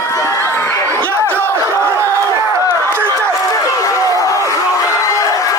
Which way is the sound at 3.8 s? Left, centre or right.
Left.